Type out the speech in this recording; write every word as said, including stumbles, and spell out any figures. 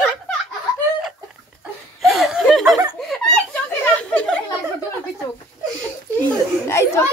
এই চোখে।